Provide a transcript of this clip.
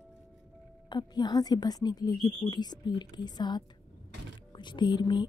अब यहाँ से बस निकलेगी पूरी स्पीड के साथ कुछ देर में।